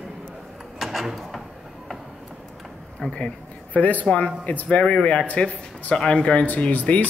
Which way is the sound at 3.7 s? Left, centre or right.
Left.